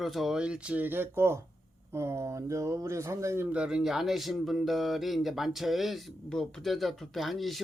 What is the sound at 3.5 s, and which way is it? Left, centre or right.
A man's voice, centre.